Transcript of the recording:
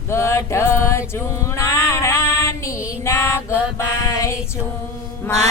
ગઢ જુણાણાની નાગબાઈ છું.